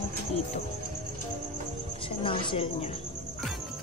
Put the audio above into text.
Dito. Sa nozzle niya.